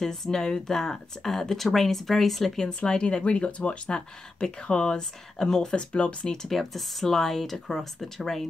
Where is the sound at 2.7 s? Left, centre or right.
Left.